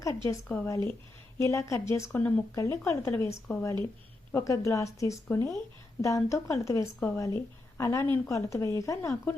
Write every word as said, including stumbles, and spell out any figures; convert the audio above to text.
Cut చేసుకోవాలి. ఇలా cut చేసుకున్న ముక్కల్ని కొలతలు వేసుకోవాలి. ఒక గ్లాస్ తీసుకుని దాంతో కొలత వేసుకోవాలి. అలా నేను కొలత వేయగా నాకు.